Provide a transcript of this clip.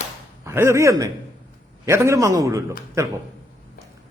അത് എറിയന്നെ, ഏതെങ്കിലും മാങ്ങ വീഴുമല്ലോ ചിലപ്പോ.